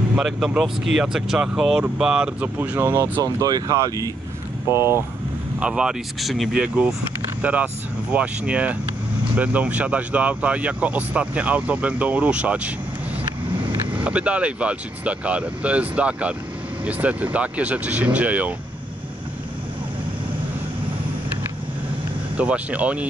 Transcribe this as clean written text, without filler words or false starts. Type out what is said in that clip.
Marek Dąbrowski i Jacek Czachor bardzo późną nocą dojechali po awarii skrzyni biegów. Teraz właśnie będą wsiadać do auta i jako ostatnie auto będą ruszać, aby dalej walczyć z Dakarem. To jest Dakar. Niestety takie rzeczy się dzieją. To właśnie oni